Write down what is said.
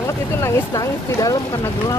Itu nangis-nangis di dalam karena gelap.